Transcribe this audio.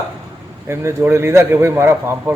એમને જોડે લીધા કે ભાઈ, મારા ફાર્મ પર.